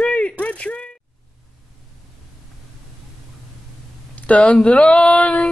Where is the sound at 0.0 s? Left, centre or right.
Left.